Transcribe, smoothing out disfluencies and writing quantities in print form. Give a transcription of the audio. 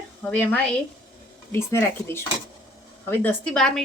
હવે એમાં એ ડીશને રાખી દઈશું. હવે 10થી 12 મિનિટ.